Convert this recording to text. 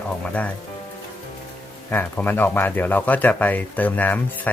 ออกมาได้ พอมันออกมาเดี๋ยวเราก็จะไปเติมน้ำใส่